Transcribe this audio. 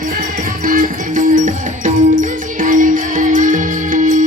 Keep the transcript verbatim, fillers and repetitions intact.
गळा कासे पितांबर, तुझी गळा.